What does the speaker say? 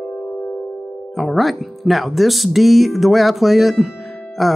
All right, now this D, the way I play it,